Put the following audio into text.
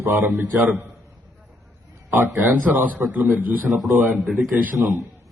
ప్రారంభించారు. ఆ cancer hospital మీరు చూసినప్పుడు ఆయన డెడికేషన్.